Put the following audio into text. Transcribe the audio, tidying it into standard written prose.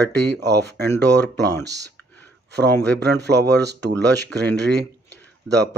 Variety of indoor plants. From vibrant flowers to lush greenery, the